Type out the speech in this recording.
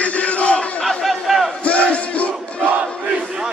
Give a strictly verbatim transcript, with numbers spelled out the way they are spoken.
Facebook.